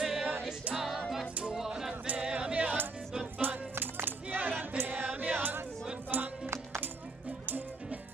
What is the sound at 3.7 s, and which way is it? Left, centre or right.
Music, right.